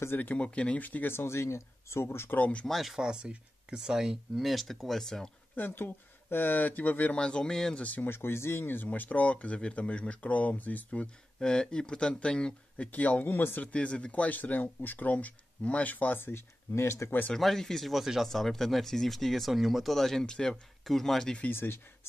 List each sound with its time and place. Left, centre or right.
0.0 s speech: left
0.3 s speech: left
1.1 s speech: left
2.3 s speech: left
2.6 s speech: centre
3.1 s speech: centre
5.6 s speech: left
7.2 s speech: centre
7.8 s speech: left
8.1 s speech: left
11.3 s speech: centre; by 17.1 s left
17.4 s speech: centre
21.5 s speech: left